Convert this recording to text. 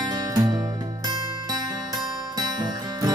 (no speech)